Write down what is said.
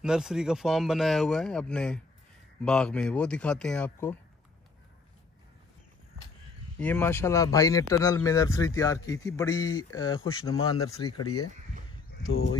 Nursery का farm बनाया हुआ है अपने बाग में, वो दिखाते हैं आपको। ये माशाल्लाह भाई ने टनल में नर्सरी तैयार की थी, बड़ी खुशनुमा नर्सरी खड़ी है। तो।